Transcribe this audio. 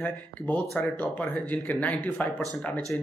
है कि बहुत सारे टॉपर हैं जिनके 95% आने चाहिए।